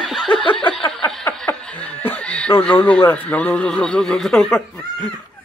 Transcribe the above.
No, no, no left. No, no, no, no, no, no, no left.